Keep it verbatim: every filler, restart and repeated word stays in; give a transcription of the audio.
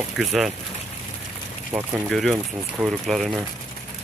Çok güzel. Bakın, görüyor musunuz kuyruklarını?